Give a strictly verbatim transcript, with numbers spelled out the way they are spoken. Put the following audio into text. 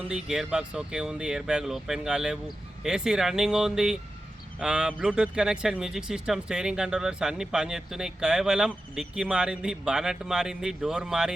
ఉంది, gear box okay ఉంది, air బ్యాగులు ఓపెన్ కాలేవు, ఏసీ రన్నింగ్ ఉంది, Bluetooth connection, music system, steering controllers అన్ని పనిచేస్తున్నాయి. కేవలం డిక్కీ మారింది, బానట్ మారింది, డోర్ మారింది.